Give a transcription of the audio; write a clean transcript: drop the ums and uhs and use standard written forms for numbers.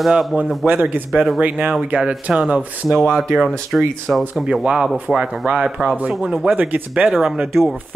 Up when the weather gets better. Right now we got a ton of snow out there on the street, so it's gonna be a while before I can ride probably. So when the weather gets better, I'm gonna do a